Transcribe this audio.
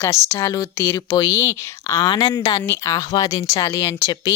కష్టాలు తీరిపోయి ఆనందాన్ని ఆహ్వాదించాలి అని చెప్పి.